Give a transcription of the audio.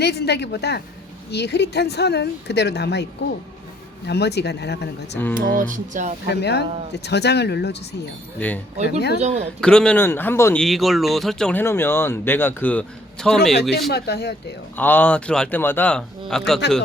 진해진다기보다 이 흐릿한 선은 그대로 남아 있고 나머지가 날아가는 거죠. 진짜 다르다. 그러면 이제 저장을 눌러주세요. 네. 얼굴 보정은 어떻게? 그러면은 한번 이걸로 설정을 해놓으면 내가 그 처음에 들어갈 여기 때마다 해야 돼요. 아, 들어갈 때마다 아까 그.